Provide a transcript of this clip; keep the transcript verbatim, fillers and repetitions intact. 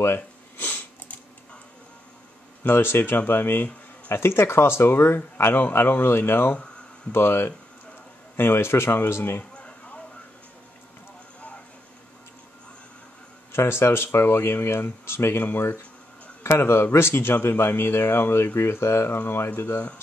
Way. Another safe jump by me. I think that crossed over. I don't I don't really know, but anyways, first round goes to me. Trying to establish the fireball game again, just making them work. Kind of a risky jump in by me there. I don't really agree with that. I don't know why I did that.